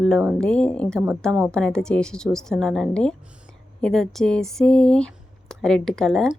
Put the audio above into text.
ఉంది. ఇంకా మొత్తం ఓపెన్ అయితే చేసి చూస్తున్నానండి. ఇది వచ్చేసి రెడ్ కలర్.